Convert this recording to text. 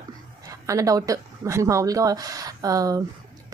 అన్న డౌట్. మామూలుగా.